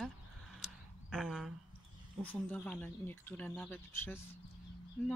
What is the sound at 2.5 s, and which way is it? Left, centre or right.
Speech, centre.